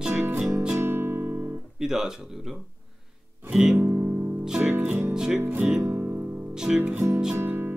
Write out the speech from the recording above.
Çık, in, çık. Bir daha çalıyorum. İn, çık, in, çık, in, çık, in, çık.